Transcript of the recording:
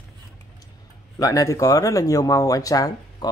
Loại này thì có rất là nhiều màu ánh sáng.